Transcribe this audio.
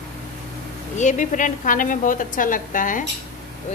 ये भी फ्रेंड खाने में बहुत अच्छा लगता है।